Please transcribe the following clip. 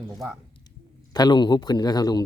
บ่ว่า ทางลุ่มฮุบขึ้นแล้วทางลุ่ม